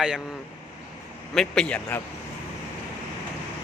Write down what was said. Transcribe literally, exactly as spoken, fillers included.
ยัง ไม่เปลี่ยนครับ